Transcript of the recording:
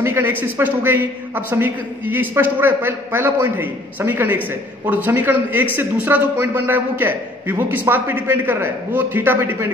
समीकरण एक से स्पष्ट हो गई। अब समीकरण ये स्पष्ट हो रहा है, पहला पॉइंट है ये समीकरण एक से, और समीकरण एक से दूसरा जो पॉइंट बन रहा है वो क्या है, विभव किस बात पे डिपेंड कर रहा है, वो थीटा पे डिपेंड।